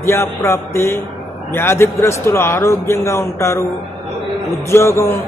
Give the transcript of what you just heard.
విద్యాప్రాప్తి, వ్యాధిగ్రస్తులు ఆరోగ్యంగా ఉంటారు, ఉద్యోగం.